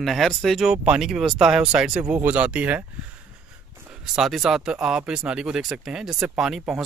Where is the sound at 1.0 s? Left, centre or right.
Centre.